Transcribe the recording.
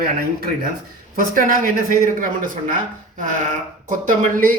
ingredients ஃபஸ்ட்டாக நாங்கள் என்ன செய்திருக்கிறோம்னு சொன்னால், கொத்தமல்லி,